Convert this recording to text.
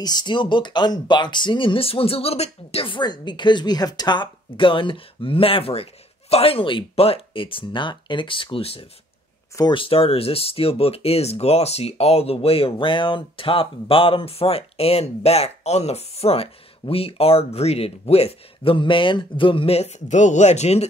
Steelbook unboxing, and this one's a little bit different because we have Top Gun Maverick, finally, but it's not an exclusive. For starters, this steelbook is glossy all the way around, top, bottom, front, and back. On the front, we are greeted with the man, the myth, the legend.